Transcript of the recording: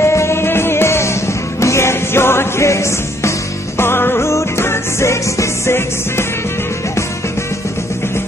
Get your kicks on Route 66.